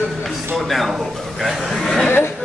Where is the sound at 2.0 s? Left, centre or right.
Left.